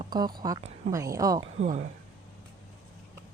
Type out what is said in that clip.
ก็ควักไหมออกห่วง